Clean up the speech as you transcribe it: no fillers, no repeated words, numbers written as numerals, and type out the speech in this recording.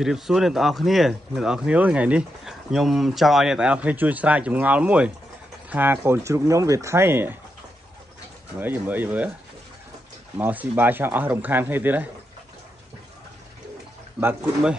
ជម្រាបសួរអ្នកទាំងអស់គ្នាអ្នកទាំងអស់គ្នាអើយថ្ងៃនេះខ្ញុំចង់ឲ្យអ្នកទាំងអស់គ្នាជួយស្រាយចម្ងល់មួយថាកូនជ្រូកខ្ញុំវាថៃមើលមើលមើលមកស៊ីបាយចង់អស់រំខានគ្នាទៀតណាបើគូតមើល។